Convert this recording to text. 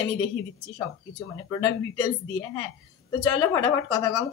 আমি দেখিয়ে দিচ্ছি সব কিছু, মানে প্রোডাক্ট ডিটেলস দিয়ে। হ্যাঁ, তো চলো ফটাফট কথা কম।